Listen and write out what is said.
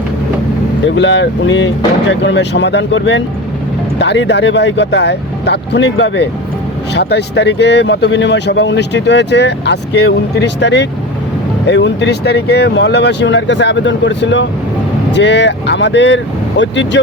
এগুলার উনি পর্যায়ক্রমে সমাধান করবেন। তারই ধারাবাহিকতায় তাৎক্ষণিকভাবে 27 তারিখে মতবিনিময় সভা অনুষ্ঠিত হয়েছে। আজকে 29 তারিখ। এই 29 তারিখে মহল্লাবাসী ওনার কাছে আবেদন করেছিল যে আমাদের ঐতিহ্য।